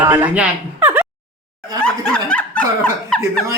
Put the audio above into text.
ഞാൻ. ഇത്.